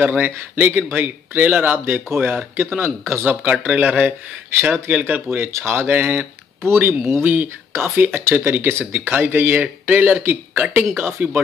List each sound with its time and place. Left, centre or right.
0.0 s speech: right
3.6 s speech: right
6.6 s speech: right